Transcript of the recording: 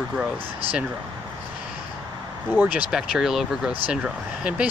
Overgrowth syndrome, or just bacterial overgrowth syndrome. And